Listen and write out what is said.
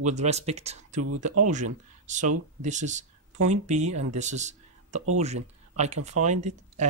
With respect to the origin. So this is point B and this is the origin. I can find it.